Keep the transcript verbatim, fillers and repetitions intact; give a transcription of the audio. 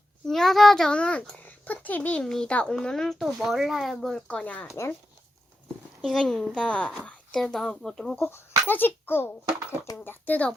안녕하세요. 저는 푸티비입니다. 오늘은 또 뭘 해볼 거냐 하면 이거입니다. 뜯어보도록 Let's go! 됐습니다. 뜯어.